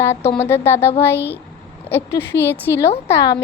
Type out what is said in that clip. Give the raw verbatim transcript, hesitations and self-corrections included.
তা তোমাদের দাদাভাই একটু শুয়েছিল, তা আমি।